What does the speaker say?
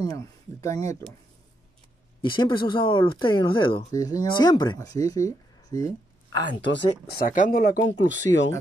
Está en esto. ¿Y siempre se ha usado los té en los dedos? Sí, señor. ¿Siempre? Así, sí, sí. Ah, entonces, sacando la conclusión.